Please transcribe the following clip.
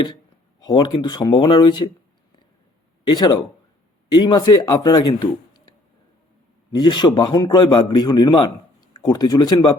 হওয়ার কিন্তু সম্ভাবনা রয়েছে। এছাড়াও এই মাসে আপনারা কিন্তু নিজস্ব বাহন ক্রয় বা গৃহ নির্মাণ করতে চলেছেন বা।